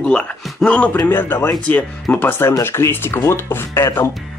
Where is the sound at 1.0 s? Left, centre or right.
Left.